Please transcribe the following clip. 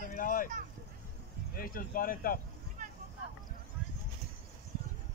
Заминавай. Нещо с барета.